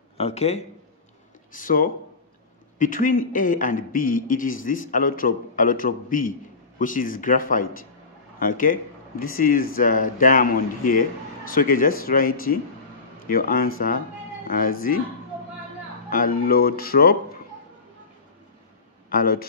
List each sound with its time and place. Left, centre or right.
0.2 s a man's voice: centre
16.1 s a man's voice: left
19.0 s a man's voice: left